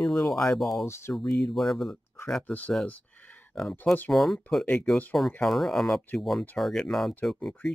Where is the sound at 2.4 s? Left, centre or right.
Left.